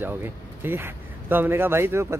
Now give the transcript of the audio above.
जाओगे, ठीक है। तो हमने कहा भाई तुम्हें पता।